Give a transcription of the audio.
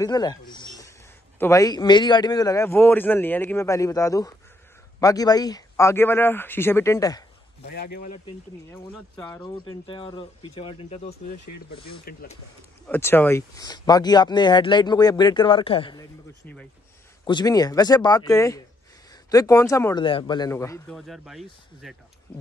Original है? तो भाई मेरी गाड़ी में जो लगा है वो ओरिजिनल नहीं है, लेकिन मैं पहले ही बता दूँ। बाकी भाई आगे वाला शीशा भी टिंट है? भाई आगे वाला टिंट नहीं है, वो ना चारों टिंट है और पीछे वाला टिंट है, तो उसमें से शेड पड़ती है, वो टिंट लगता है। अच्छा भाई, बाकी आपने हेडलाइट में कोई अपग्रेड करवा रखा है? हेडलाइट में कुछ नहीं भाई। कुछ भी नहीं है। वैसे बात करें तो ये कौन सा मॉडल है बलेनो का? 2022 जेटा।